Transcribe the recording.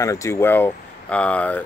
Kind of do well.